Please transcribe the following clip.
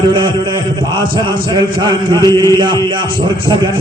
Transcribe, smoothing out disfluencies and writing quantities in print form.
ഭാഷണം കേൾക്കാൻ വിധിയില്ല. സ്വർഗ.